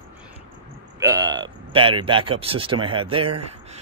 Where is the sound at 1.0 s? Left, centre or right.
Centre.